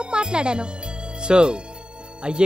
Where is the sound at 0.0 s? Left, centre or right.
Right.